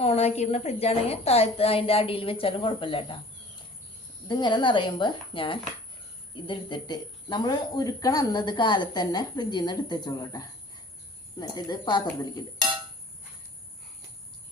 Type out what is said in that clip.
ഓണാക്കിയിരുന്ന ഫ്രിഡ്ജാണെങ്കിൽ താഴത്ത് അതിന്റെ അടിയിൽ വെച്ചാലും കുഴപ്പമില്ല കേട്ടോ. ഇതിങ്ങനെ നിറയുമ്പോൾ ഞാൻ ഇതെടുത്തിട്ട് നമ്മൾ ഉരുക്കണം അന്നത് കാലത്ത് തന്നെ ഫ്രിഡ്ജിൽ നിന്ന് എടുത്ത് വെച്ചോളൂ കേട്ടോ. എന്നിട്ട് ഇത് പാത്രത്തിലേക്ക് ഇടും.